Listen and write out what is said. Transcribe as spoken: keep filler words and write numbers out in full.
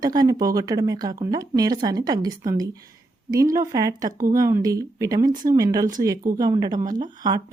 బద్ధకాన్ని పోగొట్టడమే కాకుండా నీరసాన్ని తగ్గిస్తుంది. దీనిలో ఫ్యాట్ తక్కువగా ఉండి విటమిన్స్, మినరల్స్ ఎక్కువగా ఉండడం వల్ల హార్ట్.